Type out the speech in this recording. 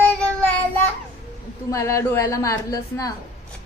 तू मला डोळ्याला मारलंस ना.